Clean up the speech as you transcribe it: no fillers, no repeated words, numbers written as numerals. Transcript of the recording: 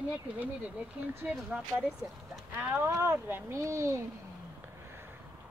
Tenía que venir el quinchero, no aparece hasta ahora, mi.